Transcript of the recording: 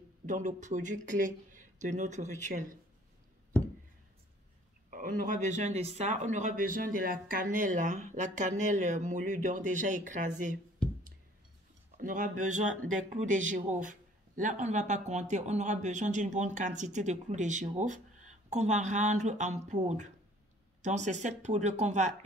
Donc le produit clé de notre rituel. On aura besoin de ça. On aura besoin de la cannelle, hein, la cannelle moulue, donc déjà écrasée. On aura besoin des clous de girofle. Là, on ne va pas compter. On aura besoin d'une bonne quantité de clous de girofle qu'on va rendre en poudre. Donc, c'est cette poudre qu'on va